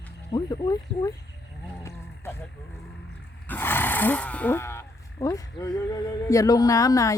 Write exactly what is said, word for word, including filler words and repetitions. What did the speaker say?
อุ้ยอุ้ยอุ้ย โอ้ยโอ้ย โอ้ยอย่าลงน้ำนะ。